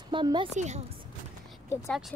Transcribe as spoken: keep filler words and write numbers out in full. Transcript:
My messy house. It's actually.